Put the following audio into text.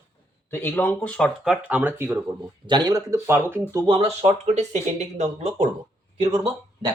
তো এগুলো অঙ্ক শর্টকাট আমরা কি করে করবো জানি, আমরা কিন্তু পারবো, কিন্তু তবু আমরা শর্টকাটে সেকেন্ডে কিন্তু অঙ্কগুলো করবো। কি করে করবো দেখ।